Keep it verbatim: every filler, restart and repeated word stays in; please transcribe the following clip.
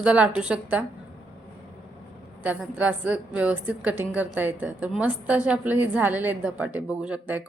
सुद्धा लाटू शकता. त्यानंतर असं व्यवस्थित कटिंग करता येतं. तर मस्त असे आपलं हे झालेले आहेत धपाटे, बघू शकताय.